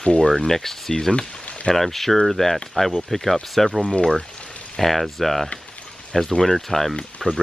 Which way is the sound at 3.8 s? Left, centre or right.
Left.